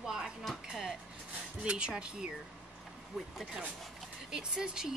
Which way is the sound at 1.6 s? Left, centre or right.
Centre.